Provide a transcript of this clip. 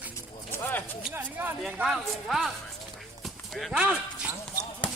เฮ้ย เปลี่ยนข้างเปลี่ยนข้าง เปลี่ยนข้าง